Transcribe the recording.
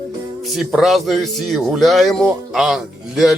Всі празднують, всі гуляємо, а для